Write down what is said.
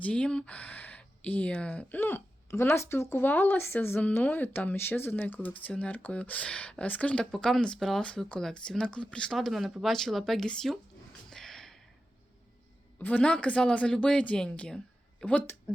Дім. І, ну, вона спілкувалася зі мною, там ще з одною колекціонеркою. Скажімо так, поки вона збирала свою колекцію. Вона коли прийшла до мене, побачила Пегі Сью, вона казала: "За любые деньги". Вот.